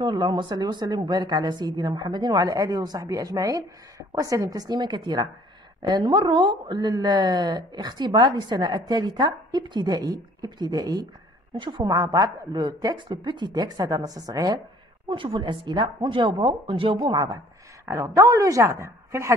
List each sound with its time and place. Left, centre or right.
0.0 s a woman's voice: right
6.9 s a woman's voice: right
15.0 s a woman's voice: right
17.8 s a woman's voice: right